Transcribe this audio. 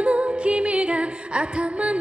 君が頭。